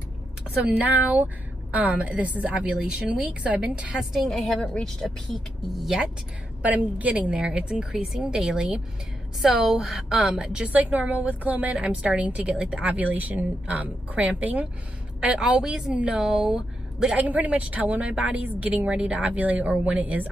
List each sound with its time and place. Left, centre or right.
0.6 s a woman's voice: right
3.9 s speech: centre
6.6 s a woman's voice: right
7.9 s a woman's voice: centre
12.9 s a woman's voice: right; by 17.2 s centre
17.2 s a woman's voice: right
18.9 s a woman's voice: centre